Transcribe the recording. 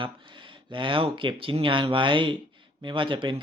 แล้วเก็บชิ้นงานไว้ ไม่ว่าจะเป็น